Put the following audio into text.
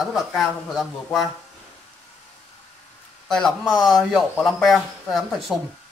Rất là cao trong thời gian vừa qua. Tay nắm hiệu Plampe, tay nắm thạch sùng.